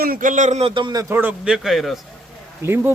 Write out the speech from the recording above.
કલરનો તમને થોડોક દેખાય રસ. લીંબુ.